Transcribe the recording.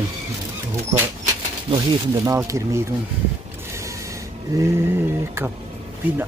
Ook wel nog even de melk hier meedoen. Cabine.